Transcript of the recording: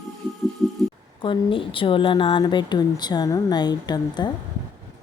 కొన్ని చోళ నానబెట్టి ఉంచాను నైట్ అంతా.